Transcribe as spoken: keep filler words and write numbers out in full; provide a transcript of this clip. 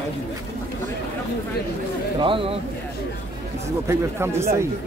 This is what people have come to see.